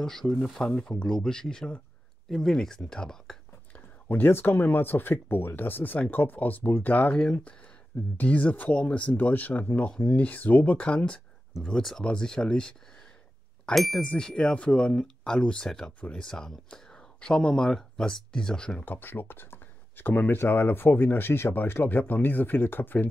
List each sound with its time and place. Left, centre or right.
0.0 s speech: centre
3.7 s speech: left
8.2 s speech: left
11.6 s speech: centre
13.7 s speech: centre
14.0 s speech: centre
18.8 s speech: left